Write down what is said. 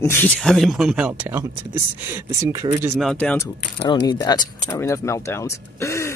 Need to have any more meltdowns. This encourages meltdowns. I don't need that. I have enough meltdowns.